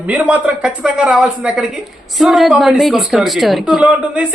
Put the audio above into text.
మీరు మాత్రం ఖచ్చితంగా రావాల్సింది ఎక్కడికి? Surat Bombay discount store. గుంటూరులో ఉంటుంది.